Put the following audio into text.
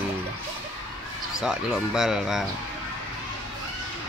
សក់ជ្រលក់អំបិលបាទ។